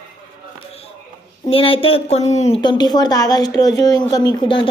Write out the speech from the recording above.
నేనైతే కొన్ని 24th August రోజు ఇంకా మీకు దాని.